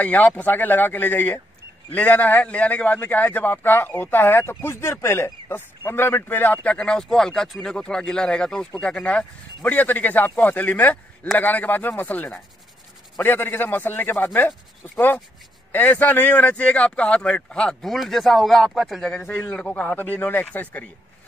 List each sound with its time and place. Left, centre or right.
0.0 s a man's voice: left
15.7 s speech: left
17.8 s a man's voice: centre
19.5 s a man's voice: centre